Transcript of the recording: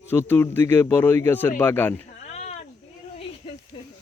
চতুর্দিকে বড়ই গাছের বাগান।